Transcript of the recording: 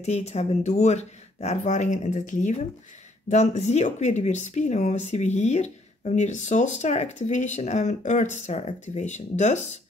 Hebben door de ervaringen in het leven. Dan zie je ook weer de weerspiegeling. Wat zien we hier? We hebben hier Soul Star Activation en we hebben Earth Star Activation. Dus